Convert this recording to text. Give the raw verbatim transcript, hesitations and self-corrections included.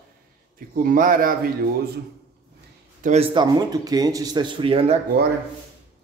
Ficou maravilhoso. Então ele está muito quente, está esfriando agora.